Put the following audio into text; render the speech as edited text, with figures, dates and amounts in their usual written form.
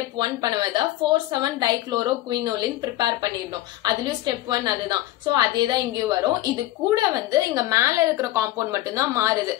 1 பண்ண 4,7 dichloro quinoline prepare பண்ணிடணும். அதுலயும் ஸ்டெப் 1 அதுதான். ஸோ அதே தான் இங்கேயும் வரும். இது கூட வந்து இங்க மேல இருக்கிற காம்பவுண்ட் மட்டும்தான் மாறுது.